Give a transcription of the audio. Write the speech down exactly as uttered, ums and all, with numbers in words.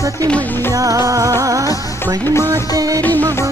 मैया, महिमा तेरी महा।